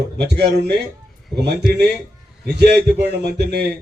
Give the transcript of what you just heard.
మత్స్యకారుణ్ణి, ఒక మంత్రిని, నిజాయితీపరమైన మంత్రిని.